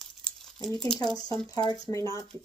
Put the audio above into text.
And you can tell some parts may not